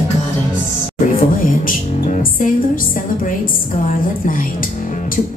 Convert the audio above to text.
Goddess. Every voyage, sailors celebrate Scarlet Night to